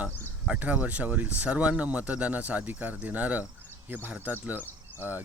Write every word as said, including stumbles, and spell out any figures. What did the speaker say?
अठरा वर्षावरील सर्वांना मतदानाचा अधिकार देणारं हे भारतातलं.